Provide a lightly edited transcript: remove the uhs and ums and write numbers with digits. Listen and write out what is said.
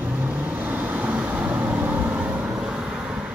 (no speech)